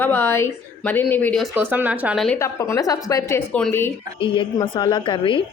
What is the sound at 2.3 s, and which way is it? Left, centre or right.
Speech, centre.